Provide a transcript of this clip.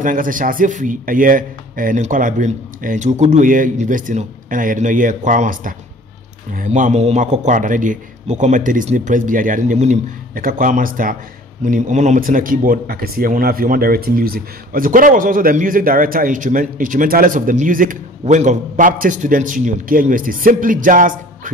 Nankasa hyɛ aseɛ firi ɛyɛ ne nkwadaa berem, nti wɔkɔdu ɛyɛ university no ɛna yɛde no yɛ choir master. Mo a mo akɔ choir da ne deɛ, mokɔ Methodist ne Presby adeade deɛ, monim ɛka choir master, monim ɔmo na ɔmo tena keyboard akɛseɛ ho na afei ɔmo direct music. Ɔsɛ Koda was also the music director and instrumentalist of the music wing of Baptist Students Union, KNUST, Simply Jazz.